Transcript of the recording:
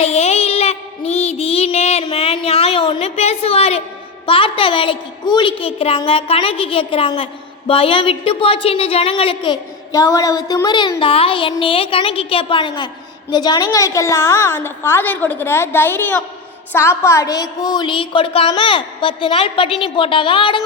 வேலையே இல்லை. நீதி நேர்மை நியாயம்னு பேசுவார். பார்த்த வேலைக்கு கூலி கேட்குறாங்க, கணக்கு கேட்குறாங்க. பயம் விட்டு போச்சு இந்த ஜனங்களுக்கு. எவ்வளவு திமிரு இருந்தால் என்னையே கணக்கு கேட்பானுங்க. இந்த ஜனங்களுக்கெல்லாம் அந்த ஃபாதர் கொடுக்குற தைரியம். சாப்பாடு கூலி கொடுக்காம 10 நாள் பட்டினி போட்டால் தான் அடங்கும்.